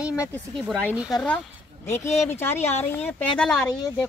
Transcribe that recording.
नहीं, मैं किसी की बुराई नहीं कर रहा। देखिए ये बेचारी आ रही है, पैदल आ रही है। देखो।